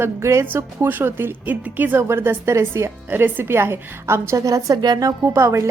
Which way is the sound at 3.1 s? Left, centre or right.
Right.